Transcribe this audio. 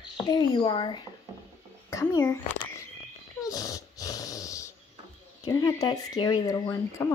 There you are. Come here. You're not that scary, little one. Come on.